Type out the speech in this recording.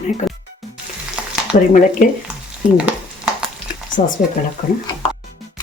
ಪರಿಮಳಕ್ಕೆ ಇಂಗು, ಸಾಸಿವೆ ಕಾಳು ಹಾಕೋಣ.